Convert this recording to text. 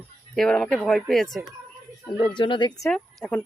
এবার আমাকে ভয় পেয়েছে, লোকজনও দেখছে এখন।